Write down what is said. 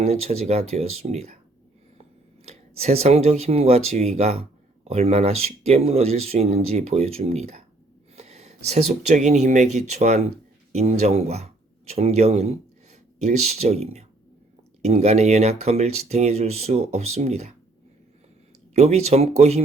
처지가 되었습니다. 세상적 힘과 지위가 얼마나 쉽게 무너질 수 있는지 보여줍니다. 세속적인 힘에 기초한 인정과 존경은 일시적이며 인간의 연약함을 지탱해 줄 수 없습니다. 욥이 젊고 힘